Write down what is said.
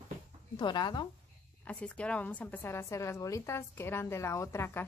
dorado. Así es que ahora vamos a empezar a hacer las bolitas que eran de la otra caja.